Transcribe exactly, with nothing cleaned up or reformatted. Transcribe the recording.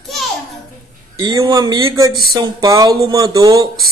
E uma amiga de São Paulo mandou.